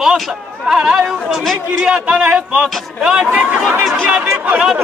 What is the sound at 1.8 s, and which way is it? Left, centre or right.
A man's voice, centre.